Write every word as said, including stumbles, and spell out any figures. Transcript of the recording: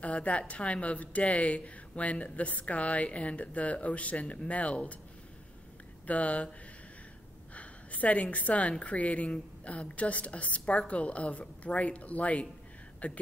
Uh, that time of day when the sky and the ocean meld. The setting sun creating um, just a sparkle of bright light.